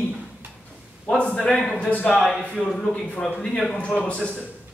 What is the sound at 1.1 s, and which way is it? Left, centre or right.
A man's voice, centre.